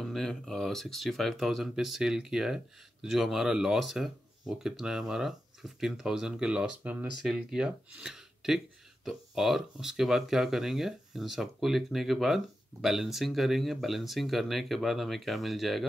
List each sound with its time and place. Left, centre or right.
0.1 s speech: centre